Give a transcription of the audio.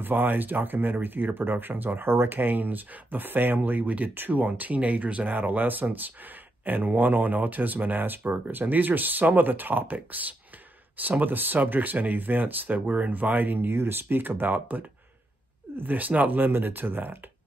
Devised documentary theater productions on hurricanes, the family. We did two on teenagers and adolescents, and one on autism and Asperger's. And these are some of the topics, some of the subjects and events that we're inviting you to speak about, but it's not limited to that.